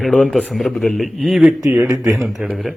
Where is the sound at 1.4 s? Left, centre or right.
Right.